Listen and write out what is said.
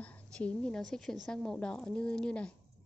Chín thì nó sẽ chuyển sang màu đỏ như này.